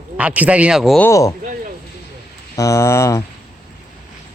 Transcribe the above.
아, 기다리냐고? 기다리라고. 아.